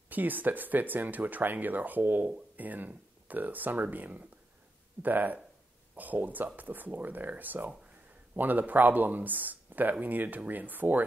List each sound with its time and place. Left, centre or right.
0.1 s speech: right